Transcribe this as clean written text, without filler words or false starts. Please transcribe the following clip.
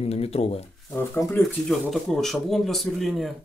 Именно метровая. В комплекте идет вот такой вот шаблон для сверления.